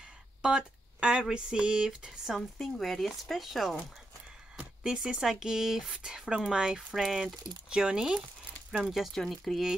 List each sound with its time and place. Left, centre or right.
0.4 s a sound: centre
1.3 s speech: centre
2.6 s speech: centre
8.8 s speech: centre